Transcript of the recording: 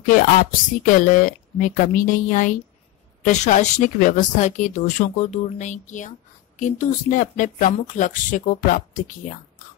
के आपसी कलह में कमी नहीं आई, प्रशासनिक व्यवस्था के दोषों को दूर नहीं किया, किंतु उसने अपने प्रमुख लक्ष्य को प्राप्त किया।